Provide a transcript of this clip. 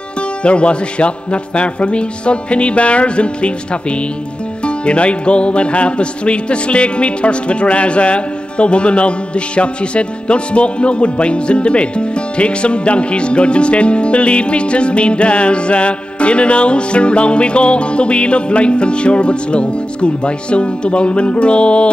There was a shop not far from me, sold penny bars and Cleves toffee. In I'd go at 3:30 to slake me thirst with Raza. The woman of the shop, she said, don't smoke no woodbines in the bed. Take some donkey's gudge instead, believe me, 'tis me daza. In and out, around we go, the wheel of life unsure but slow. Schoolboy soon to old man grow.